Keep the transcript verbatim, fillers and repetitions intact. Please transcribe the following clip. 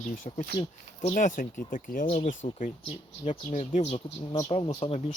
Більше. Хоч він тонесенький такий, але високий. І, як не дивно, тут, напевно, саме більше.